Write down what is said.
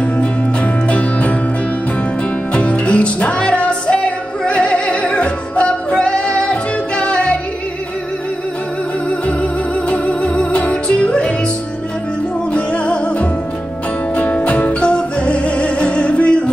Each night I'll say a prayer to guide you, to hasten every lonely hour of every